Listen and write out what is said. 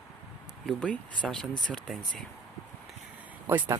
Любий саджанець гортензії. Ось так.